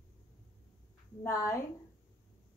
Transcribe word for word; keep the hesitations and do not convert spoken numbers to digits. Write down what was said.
Nine.